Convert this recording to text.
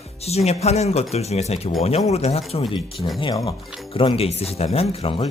시중에 파는 것들 중에서 이렇게 원형으로 된 학종이도 있기는 해요. 그런 게 있으시다면 그런 걸